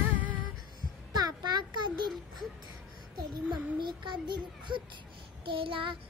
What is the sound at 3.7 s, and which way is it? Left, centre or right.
Child singing, right.